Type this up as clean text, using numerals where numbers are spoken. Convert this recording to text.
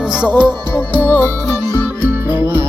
โสกีเพราะว่า